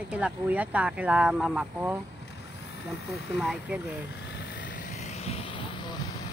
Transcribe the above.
Kila kuya, tsaka kila mama ko. Yan po si Michael eh.